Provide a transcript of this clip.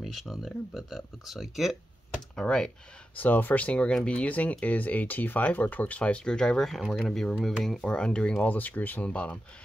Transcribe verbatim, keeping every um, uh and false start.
On there, but that looks like it. All right, so first thing we're gonna be using is a T five or Torx five screwdriver, and we're gonna be removing or undoing all the screws from the bottom.